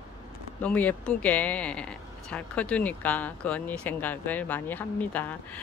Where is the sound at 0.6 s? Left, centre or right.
Centre.